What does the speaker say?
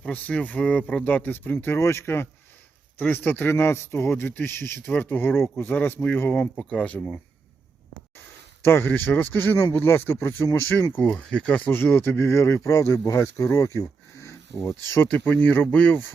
Просив продати спринтерочка 313 2004 року. Зараз ми його вам покажемо. Так, Гріша, розкажи нам, будь ласка, про цю машинку, яка служила тобі вірою і правдою багатько років. От, що ти по ній робив?